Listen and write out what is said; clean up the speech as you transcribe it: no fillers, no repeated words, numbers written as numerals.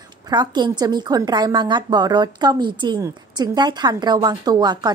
เพราะเกรงจะมีคนร้ายมางัดเบาะรถก็มีจริง จึงได้ทันระวังตัวก่อน